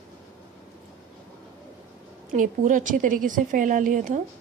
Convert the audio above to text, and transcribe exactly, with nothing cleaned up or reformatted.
ये पूरा अच्छे तरीके से फैला लिया था।